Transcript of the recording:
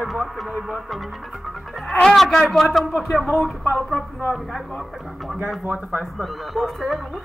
Gaivota, gaivota, muito. É, a gaivota é um Pokémon que fala o próprio nome. Gaivota, gaivota. Gaivota faz esse barulho. Morcego.